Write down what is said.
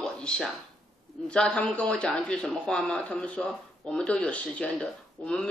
我一下。你知道他们跟我讲一句什么话吗？他们说我们都有时间的，我们。